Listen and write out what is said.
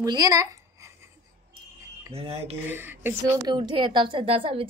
बोलिए ना। मैंने कि सो के उठे तब से दशा भी।